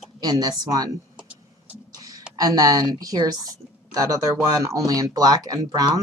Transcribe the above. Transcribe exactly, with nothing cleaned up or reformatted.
in this one. And then here's that other one, only in black and brown.